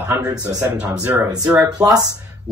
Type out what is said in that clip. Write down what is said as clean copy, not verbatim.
100, so 7 times 0 is 0, plus